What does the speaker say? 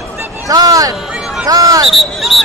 Time! Time!